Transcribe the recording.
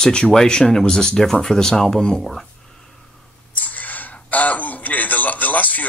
Situation? And was this different for this album, or? Well, yeah, the last few